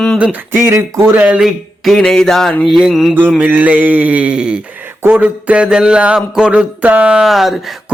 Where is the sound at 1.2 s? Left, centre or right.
Right.